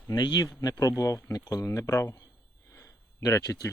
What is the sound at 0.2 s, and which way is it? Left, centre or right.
Speech, left.